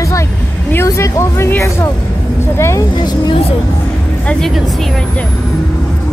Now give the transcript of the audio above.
There's like music over here, so today there's music, as you can see right there.